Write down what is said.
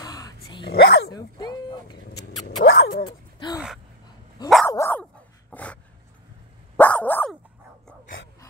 Sadie is so big.